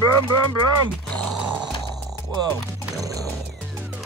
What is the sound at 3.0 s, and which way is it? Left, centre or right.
Music, right.